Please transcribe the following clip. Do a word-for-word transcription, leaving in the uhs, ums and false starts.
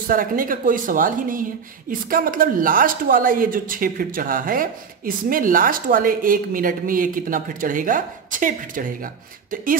सरकने का कोई सवाल ही नहीं है। इसका मतलब लास्ट वाला ये जो छः फीट चढ़ा है, इसमें लास्ट वाले एक मिनट में ये कितना फीट चढ़ेगा, छः फीट चढ़ेगा। तो इस।